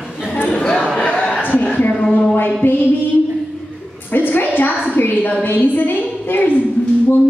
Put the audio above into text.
Take care of a little white baby. It's great job security though, babysitting. There's will